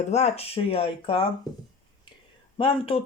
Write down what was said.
2-3 jajka. Mam tu.